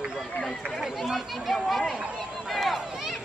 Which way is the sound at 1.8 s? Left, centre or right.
Centre.